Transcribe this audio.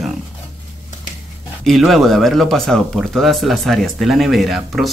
Y luego de haberlo pasado por todas las áreas de la nevera,